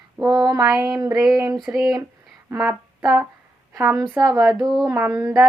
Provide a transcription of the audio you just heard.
ఓం ఐం హ్రీం శ్రీం మత్త హంసవధూ మంద.